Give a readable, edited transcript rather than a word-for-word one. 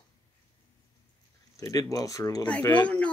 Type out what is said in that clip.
They did well for a little bit.